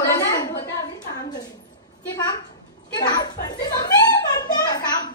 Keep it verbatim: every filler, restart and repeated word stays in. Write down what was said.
होता अभी काम कर। के काम के काम? पढ़ते मम्मी, पढ़ते। काम।